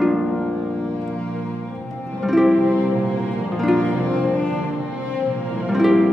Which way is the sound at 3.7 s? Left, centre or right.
Centre.